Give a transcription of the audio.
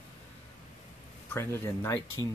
Printed in 19.